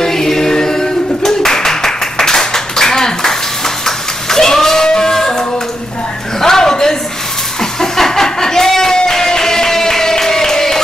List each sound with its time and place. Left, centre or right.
0.0 s singing: centre
3.8 s goat: centre
4.8 s music: left
6.4 s a sound: centre